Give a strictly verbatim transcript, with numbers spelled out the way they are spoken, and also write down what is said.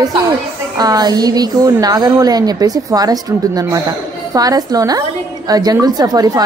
ఈ వీక్ నాగర్హోలే అని చెప్పేసి ఫారెస్ట్ ఉంటుందన్నమాట. ఫారెస్ట్లోన జంగిల్ సఫారీ.